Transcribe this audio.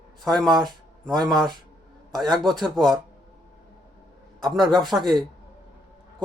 6 মাস, 9 মাস বা এক বছর পর আপনার ব্যবসাকে।